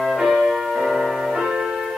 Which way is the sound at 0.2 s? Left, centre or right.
Centre.